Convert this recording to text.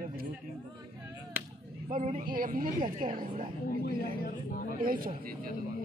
पर रोडी ये अभी भी हटके है। यही।